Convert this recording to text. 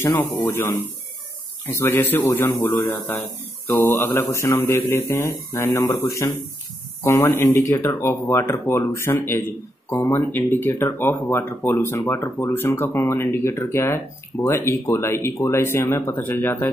Of ozone, इस वजह से ओजोन होल हो जाता है। तो अगला क्वेश्चन हम देख लेते हैं, 9 number question, common indicator of water pollution is. Common indicator of water pollution, water pollution का कॉमन इंडिकेटर क्या है? वो है E coli. E coli से हमें पता चल जाता है।